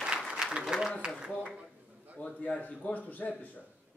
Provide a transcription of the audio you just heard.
Και μπορώ να σας πω ότι αρχικώς τους έπεισα.